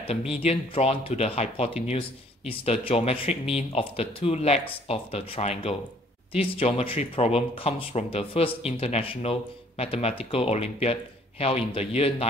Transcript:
The median drawn to the hypotenuse is the geometric mean of the two legs of the triangle. This geometry problem comes from the first International Mathematical Olympiad held in the year